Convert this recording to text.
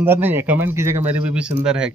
सुंदर नहीं है? कमेंट कीजिएगा मेरी बीवी सुंदर है।